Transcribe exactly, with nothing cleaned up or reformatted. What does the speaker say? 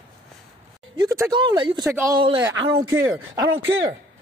You can take all that. You can take all that. I don't care. I don't care.